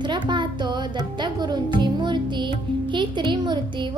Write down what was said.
दुसरं पाहतो दत्तगुरूंची मूर्ती. ही त्रिमूर्ती.